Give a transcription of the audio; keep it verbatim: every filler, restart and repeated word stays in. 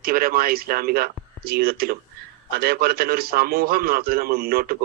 വ്യക്തിപരമായ ഇസ്ലാമിക ജീവിതത്തിലും അതേപോലെ തന്നെ ഒരു സമൂഹം നടത്തി നമ്മൾ മുന്നോട്ട്.